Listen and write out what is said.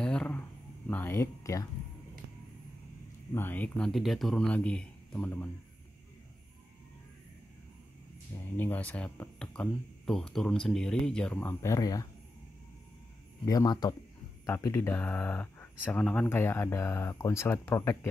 Naik ya, naik, nanti dia turun lagi teman-teman. Ya, ini nggak saya tekan, tuh turun sendiri jarum ampere ya. Dia matot, tapi tidak seakan-akan kayak ada konslet protect ya.